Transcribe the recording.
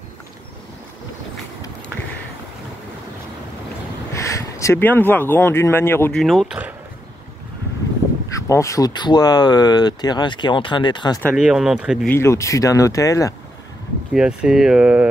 C'est bien de voir grand d'une manière ou d'une autre. Je pense au toit terrasse qui est en train d'être installé en entrée de ville au-dessus d'un hôtel, qui est assez